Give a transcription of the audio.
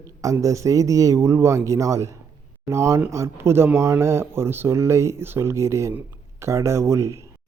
அந்த செய்தியை உள்வாங்கினால், நான் அற்புதமான ஒரு சொல்லை சொல்கிறேன்: கடவுள்.